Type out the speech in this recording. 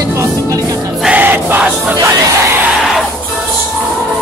Szétbasszuk a ligetet! Szétbasszuk a ligetet!